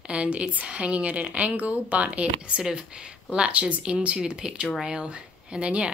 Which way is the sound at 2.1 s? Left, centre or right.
Right.